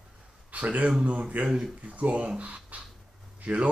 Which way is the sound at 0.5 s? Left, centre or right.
Right.